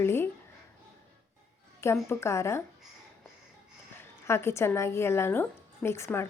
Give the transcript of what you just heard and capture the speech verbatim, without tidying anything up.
ಕೆಂಪು ಖಾರ ಹಾಕಿ ಚೆನ್ನಾಗಿ ಎಲ್ಲನೂ ಮಿಕ್ಸ್ ಮಾಡಿ.